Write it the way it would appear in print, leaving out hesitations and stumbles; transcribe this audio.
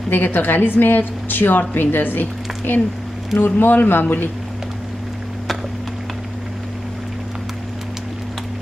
دیگه تا غلیظ میاد چی آرد میندازی، این نورمال معمولی.